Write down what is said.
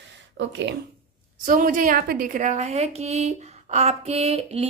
Okay, सो मुझे यहाँ पे दिख रहा है कि आपके लिए।